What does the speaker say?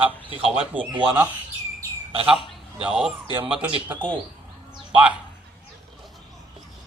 ครับ ที่เขาไว้ปลูกบัวเนาะ ไปครับ เดี๋ยวเตรียมวัตถุดิบสักครู่ ไป